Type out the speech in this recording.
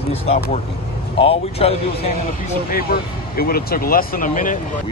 To stop working. All we try to do is hand in a piece of paper. It would have took less than a minute.